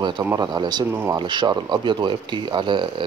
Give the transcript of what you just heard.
ويتمرد على سنة وعلى الشعر الأبيض ويبكي على.